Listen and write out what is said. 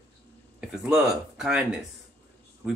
If it's love, kindness, we